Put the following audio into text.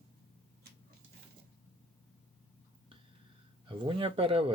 Вуньо.